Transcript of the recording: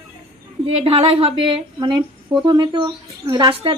যে ঢালাই হবে, মানে প্রথমে তো রাস্তা।